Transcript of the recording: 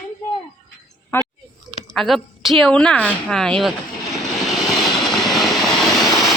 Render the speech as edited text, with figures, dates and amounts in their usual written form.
अगं ठेव ना. हा, हे बघ.